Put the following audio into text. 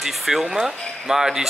Die filmen, maar die